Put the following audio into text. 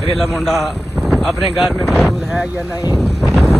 रेला मुंडा अपने घर में मौजूद है या नहीं।